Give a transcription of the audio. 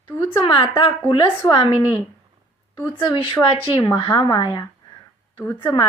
तूच माता कुलस्वामिनी, तूच विश्वाची महामाया, तूच.